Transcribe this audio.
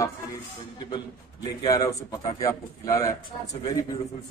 आपके लिए वेजिटेबल लेके आ रहा है, उसे पका के आपको खिला रहा है। It's a very beautiful.